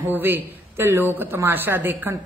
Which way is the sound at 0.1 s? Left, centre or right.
Right.